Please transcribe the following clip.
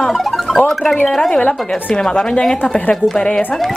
Otra vida gratis, ¿verdad? Porque si me mataron ya en esta, pues recuperé esa.